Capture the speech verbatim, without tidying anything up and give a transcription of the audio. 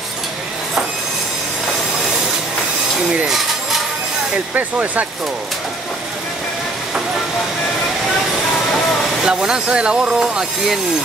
Y mire, el peso exacto. La bonanza del ahorro aquí en